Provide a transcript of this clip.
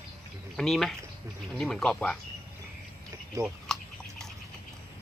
อันนี้ไหม อันนี้เหมือนกรอบกว่า ดู